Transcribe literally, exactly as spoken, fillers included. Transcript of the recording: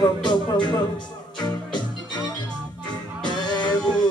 Whoa, whoa, whoa, whoa.